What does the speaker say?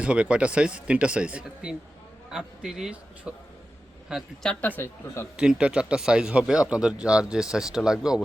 হবে কয়টা সাইজ? তিনটা সাইজ। এটা 3 38, হ্যাঁ, চারটা সাইজ টোটাল। তিনটা চারটা সাইজ হবে। আপনাদের যার যে সাইজটা লাগবে।